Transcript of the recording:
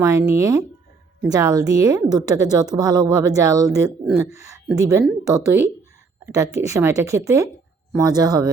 নিয়ে জাল দিয়ে দুধটাকে যত ভালোভাবে জাল দিবেন ততই এটা সেমাইটা খেতে মজা হবে।